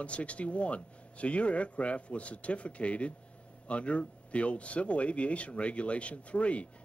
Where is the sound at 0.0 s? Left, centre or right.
Left.